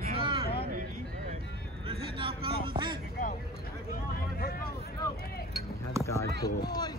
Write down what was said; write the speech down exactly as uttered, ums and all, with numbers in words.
And we have a guy pull.